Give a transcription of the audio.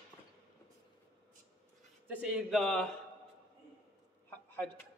This is the